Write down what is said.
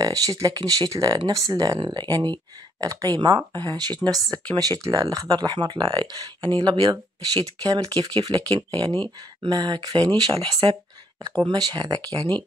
شريت، لكن شريت نفس يعني القيمة، شريت نفس كيما شريت الأخضر الأحمر يعني الأبيض، شريت كامل كيف كيف، لكن يعني ما كفانيش على حساب القماش هذاك يعني.